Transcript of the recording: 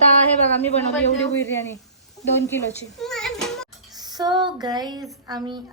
आता हे बघा, मी बनवली एवढी बिर्याणी 2 किलोची. सो गाईज, आम्ही.